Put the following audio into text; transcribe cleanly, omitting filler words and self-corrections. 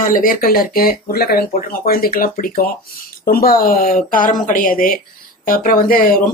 இல்லை வேர்க்கடலை இருக்கு, உருளைக்கிழங்கு போட்டுருங்க, குழந்தைக்கெல்லாம் பிடிக்கும். ரொம்ப காரமும் கிடையாது. அப்புறம் வந்து ரொம்ப.